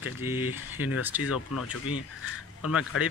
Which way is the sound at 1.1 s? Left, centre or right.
Centre.